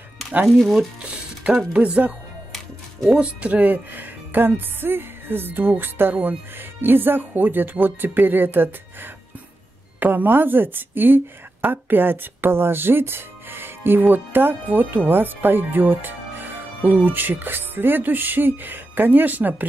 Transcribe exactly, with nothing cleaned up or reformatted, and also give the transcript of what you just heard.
Они вот как бы за острые концы с двух сторон и заходят. Вот теперь этот помазать и опять положить. И вот так вот у вас пойдет лучик. Следующий, конечно,